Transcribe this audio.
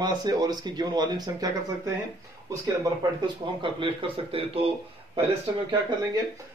मास से और इसके गिवन वॉल्यूम से हम क्या कर सकते हैं, उसके number of particles को हम कैलकुलेट कर सकते हैं। तो पहले स्टेप में क्या कर लेंगे?